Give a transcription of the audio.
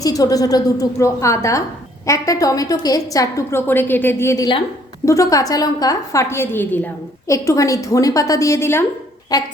ছোট ছোট দু টুকরো আদা, একটা টমেটোকে 4 টুকরো করে কেটে দিয়ে দিলাম, দুটো কাঁচা লঙ্কা ফাটিয়ে দিয়ে দিলাম, একটুখানি ধনে পাতা দিয়ে দিলাম, এক